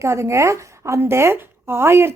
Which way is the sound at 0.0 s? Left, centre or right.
Right.